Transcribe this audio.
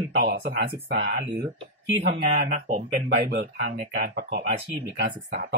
ต่อสถานศึกษาหรือที่ทำงานนะผมเป็นใบเบิกทางในการประกอบอาชีพหรือการศึกษาต่อ